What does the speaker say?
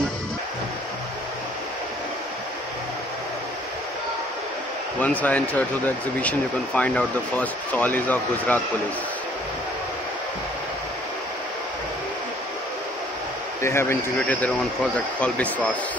Once I enter to the exhibition, you can find out the first stall is of Gujarat Police. They have integrated their own project called Biswas.